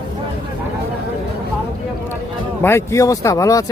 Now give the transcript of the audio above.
ভাই কি অবস্থা, ভালো আছেন?